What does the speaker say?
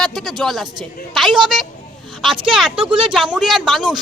থেকে জল আসছে, তাই হবে। আজকে এতগুলো জামুরিয়ার মানুষ।